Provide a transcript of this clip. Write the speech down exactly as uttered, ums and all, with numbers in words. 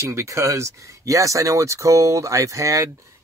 Because, yes, I know it's cold. I've had